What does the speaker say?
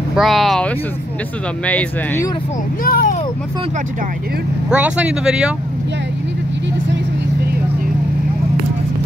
Bro, this is amazing. It's beautiful. No, my phone's about to die, dude. Bro, I'll send you the video. Yeah, you need to send me some of these videos, dude.